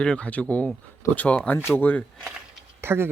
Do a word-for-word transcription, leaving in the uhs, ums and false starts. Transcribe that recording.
를 가지고 또 저 안쪽을 타격.